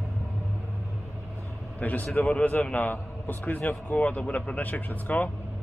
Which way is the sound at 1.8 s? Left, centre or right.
Left.